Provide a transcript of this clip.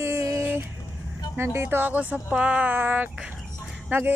Nandito ako sa park. Nag